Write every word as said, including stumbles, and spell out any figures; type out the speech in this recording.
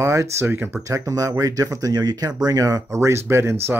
So you can protect them that way. Different than, you know, you can't bring a, a raised bed inside.